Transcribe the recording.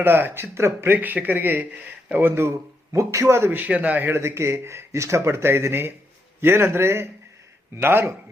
ಚಿತ್ರ ಪ್ರೇಕ್ಷಕರಿಗೆ ಒಂದು ಮುಖ್ಯವಾದ ವಿಷಯನ ಹೇಳೋದಕ್ಕೆ ಇಷ್ಟಪಡ್ತಾ ಇದ್ದೀನಿ. ಏನಂದರೆ, ನಾನು